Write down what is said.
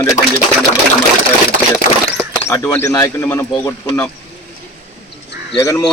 రెడ్డి అని చెప్పి సందర్భంగా మరోసారి గుర్తు చేస్తున్నాం. అటువంటి నాయకుడిని మనం పోగొట్టుకున్నాం. జగన్మోహన్.